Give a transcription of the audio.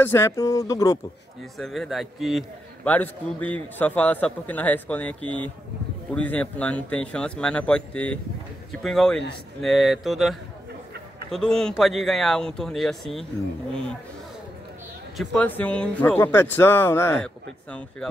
Exemplo do grupo. Isso é verdade, que vários clubes só falam só porque na escolinha aqui, por exemplo, nós não tem chance, mas nós pode ter, tipo igual eles, né? Todo um pode ganhar um torneio assim, tipo assim, um Uma jogo. Competição, né? É, competição, chegar.